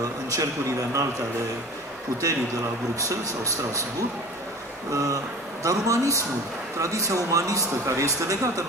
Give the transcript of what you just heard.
În cercurile înalte ale puterii de la Bruxelles sau Strasbourg, dar umanismul, tradiția umanistă, care este legată în